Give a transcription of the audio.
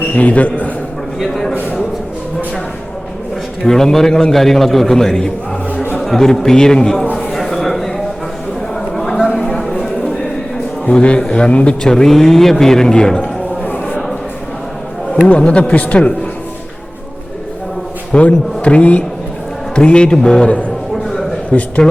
ഇത് വിളംബരങ്ങളും കാര്യങ്ങളൊക്കെ വെക്കുന്നതായിരിക്കും. ഇതൊരു പീരങ്കി. ഇത് രണ്ട് ചെറിയ പീരങ്കികൾ. അന്നത്തെ pistol .338 bore pistol.